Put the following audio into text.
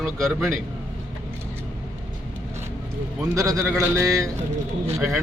ಗರ್ಭಿಣಿ. ಮುಂದಿನ ದಿನಗಳಲ್ಲಿ.